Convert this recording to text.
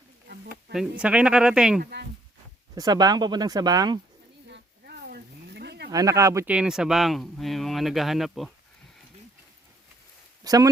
Saan kayo nakarating? Sa Sabang? Papuntang Sabang? Ah, nakaabot kayo ng Sabang. Ay, mga naghahanap oh. Saan mo